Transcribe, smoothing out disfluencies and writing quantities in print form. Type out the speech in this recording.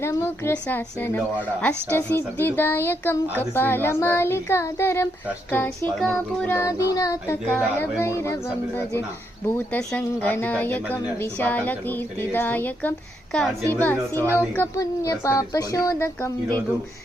ముగ్రశాసనం అష్టసిద్ధిదాయకం కపాలమాలికాధరం కాశికాపురాధినాథ కాలభైరవం భజే. భూతసంగనాయకం విశాలకీర్తిదాయకం కాశీవాసిలోకపుణ్యపాపశోధకం విభుం.